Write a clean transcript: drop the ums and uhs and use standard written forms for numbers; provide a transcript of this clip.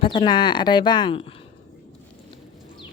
พัฒนาอะไรบ้าง